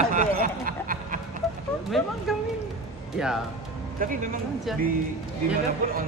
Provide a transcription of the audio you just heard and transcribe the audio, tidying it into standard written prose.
Memang kami ya. Tapi memang di manapun.